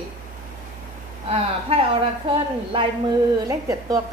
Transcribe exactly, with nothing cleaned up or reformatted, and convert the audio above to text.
ไพ่ออราเคิลลายมือเลขเจ็ดตัว